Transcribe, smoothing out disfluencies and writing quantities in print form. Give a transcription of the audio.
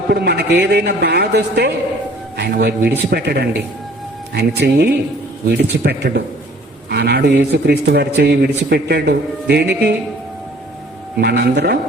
మనకి ఏదైనా బాధ వస్తే ఆయన విడిచిపెట్టడండి. ఆయన చెయ్యి విడిచిపెట్టడు. ఆనాడు యేసుక్రీస్తు వారి చెయ్యి విడిచిపెట్టాడు. దేనికి? మనందరం.